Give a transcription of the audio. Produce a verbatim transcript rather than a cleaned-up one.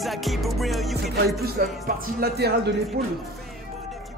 Ça travaille plus la partie latérale de l'épaule.